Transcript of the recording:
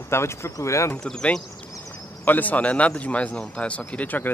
Tava te procurando, tudo bem? Olha só, não é nada demais não, tá? Eu só queria te agradecer.